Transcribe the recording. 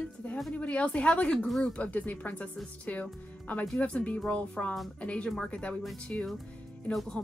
Do they have anybody else? They have like a group of Disney princesses too. I do have some B-roll from an Asian market that we went to in Oklahoma.